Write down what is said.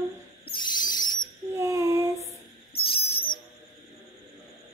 Yes.